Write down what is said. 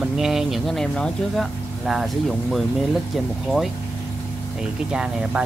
Mình nghe những anh em nói trước á là sử dụng 10 ml trên một khối, thì cái chai này là.